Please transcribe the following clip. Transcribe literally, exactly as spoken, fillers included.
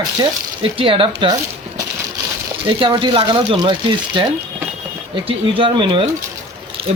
থাকছে একটি অ্যাডাপ্টার, এই ক্যামেরাটি লাগানোর জন্য একটি স্ট্যান্ড, একটি ইউজার ম্যানুয়াল।